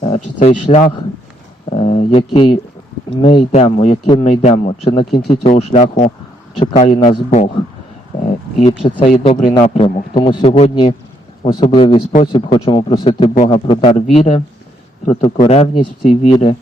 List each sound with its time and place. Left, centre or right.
0.0 s speech: left